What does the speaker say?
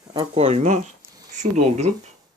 Akvaryuma su doldurup.